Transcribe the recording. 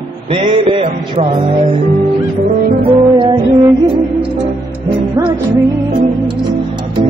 Baby, I'm trying. Boy, I hear you in my dreams.